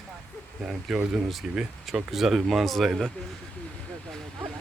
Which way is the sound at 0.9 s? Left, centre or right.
Centre.